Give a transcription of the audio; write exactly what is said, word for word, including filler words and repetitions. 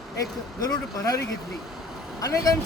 एक गरुड भरारी घेतली. अनेकांची.